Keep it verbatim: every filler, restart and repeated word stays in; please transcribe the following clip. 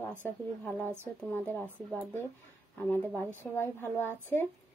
আশা করি ভালো আছো। তোমাদের আশীর্বাদে আমাদের বাড়ির সবাই ভালো আছে।